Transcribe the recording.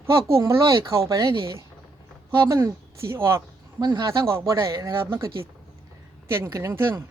พอกุ้งมันลอยเข้าไปในนี่ พอมันสิออกมันหาทางออกบ่ได้นะครับ มันก็จิ เต้นขึ้นทั้งเทิง